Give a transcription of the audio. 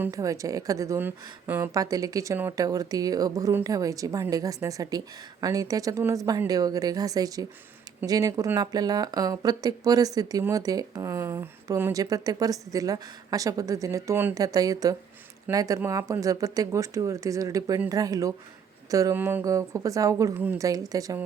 ठेवायच्या. एखादे दोन पातेले किचन ओट्यावरती भरून ठेवायची भांडे घासण्यासाठी आणि त्याच्यातूनच भांडे वगैरे घासायचे, जेणेकरून आपल्याला प्रत्येक परिस्थितीमध्ये म्हणजे प्रत्येक परिस्थितीला अशा पद्धतीने तोंड देता येतं. नाहीतर मग आपण जर प्रत्येक गोष्टीवरती जर डिपेंड राहिलो तर मग खूपच अवघड होऊन जाईल. त्याच्यामुळे.